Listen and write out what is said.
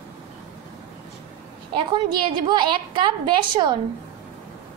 এখন দিয়ে দিব 1 কাপ বেসন।